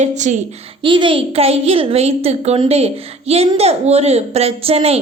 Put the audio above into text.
முயற்சி. இதை கையில் வைத்துக்கொண்டு எந்த ஒரு பிரச்சனை.